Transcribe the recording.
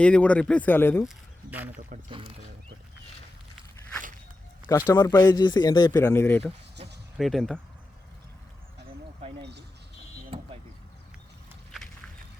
ఏది కూడా రిప్లేస్ కాలేదు. బానట్ ఒకటి చేంజ్ ఉంటుంది, అది ఒకటి. కస్టమర్ ప్రైస్ చేసి ఎంత చెప్పారు అన్న ఇది రేటు? రేట్ ఎంత? అదేమో 590, ఇదేమో 550.